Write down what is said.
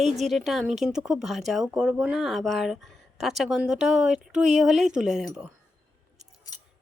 এই জিরেটা আমি কিন্তু খুব ভাজাও করব না, আবার কাঁচা গন্ধটাও একটু ইয়ে হলেই তুলে নেব।